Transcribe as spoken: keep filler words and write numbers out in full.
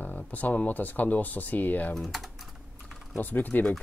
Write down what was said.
På samme måte så kan du også si um, du kan også bruke debug.